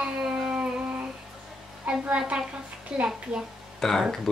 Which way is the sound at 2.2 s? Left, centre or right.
Right.